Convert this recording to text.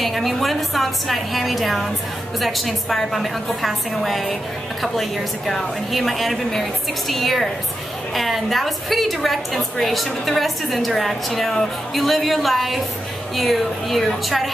I mean, one of the songs tonight, Hand-Me-Downs, was actually inspired by my uncle passing away a couple of years ago, and he and my aunt have been married 60 years. And that was pretty direct inspiration, but the rest is indirect, you know. You live your life, you try to